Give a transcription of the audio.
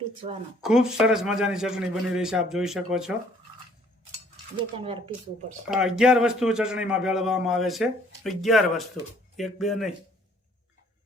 પીસવાનો. ખૂબ સરસ મજાની ચટણી બની રહી છે, આપ જોઈ શકો છો. બે ત્રણ વાર પીસવું પડશે. આ 11 વસ્તુ ચટણીમાં ભેળવવામાં આવે છે. 11 વસ્તુ, એક બે નહીં.